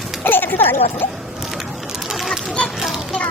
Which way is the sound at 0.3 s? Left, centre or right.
Left.